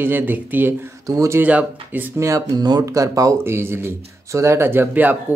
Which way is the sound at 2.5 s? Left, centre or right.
Right.